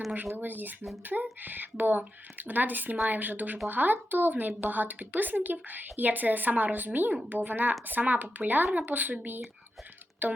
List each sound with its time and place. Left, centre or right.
0.3 s a woman's voice: right